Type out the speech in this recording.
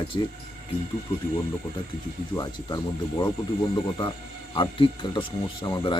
আছে, কিন্তু প্রতিবন্ধকতা কিছু কিছু আছে। তার মধ্যে বড় প্রতিবন্ধকতা আর্থিক একটা সমস্যা আমাদের।